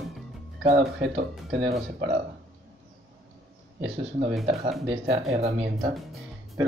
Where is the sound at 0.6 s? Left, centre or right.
Right.